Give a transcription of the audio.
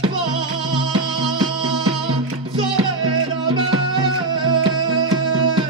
Fa veramente.